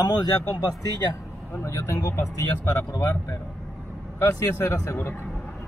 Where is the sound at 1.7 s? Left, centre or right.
Left.